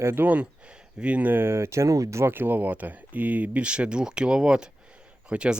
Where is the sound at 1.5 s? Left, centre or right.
Right.